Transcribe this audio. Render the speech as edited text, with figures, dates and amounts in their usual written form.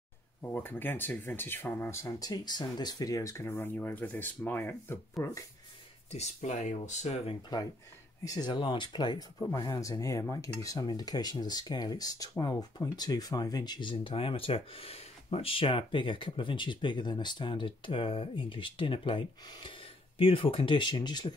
Well, welcome again to Vintage Farmhouse Antiques, and this video is going to run you over this Myatt the Brook display or serving plate. This is a large plate. If I put my hands in here, it might give you some indication of the scale. It's 12.25 inches in diameter, much bigger, a couple of inches bigger than a standard English dinner plate. Beautiful condition. Just look